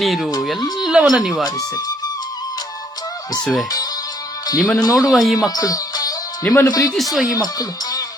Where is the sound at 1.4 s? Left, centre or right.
Left.